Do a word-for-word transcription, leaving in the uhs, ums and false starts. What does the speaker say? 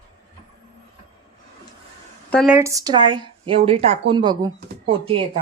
तर let's try, एवढी टाकून बघू होतीये का.